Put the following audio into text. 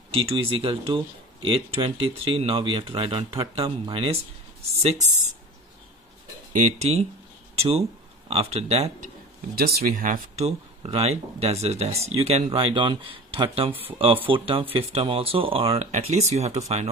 T2 is equal to 823. Now we have to write down third term minus 682. After that, just we have to write dash dash dash. You can write down third term, fourth term, fifth term also, or at least you have to find